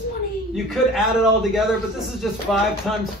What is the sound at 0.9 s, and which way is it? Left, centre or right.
Speech, centre.